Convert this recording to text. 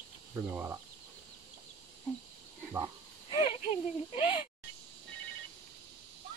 Rinawala. Ba.